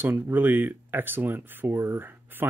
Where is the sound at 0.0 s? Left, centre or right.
Right.